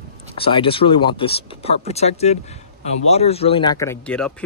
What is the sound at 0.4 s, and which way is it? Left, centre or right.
Speech, centre.